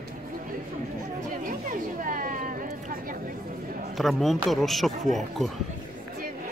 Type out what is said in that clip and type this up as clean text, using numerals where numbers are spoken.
Tramonto rosso fuoco.